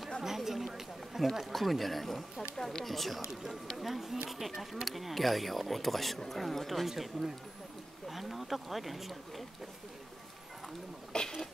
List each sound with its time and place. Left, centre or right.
0.2 s chatter: centre
1.1 s a sound: centre
1.5 s speech: centre
2.5 s speech: centre
3.7 s speech: centre
6.9 s speech: centre
8.1 s speech: centre
11.1 s a sound: left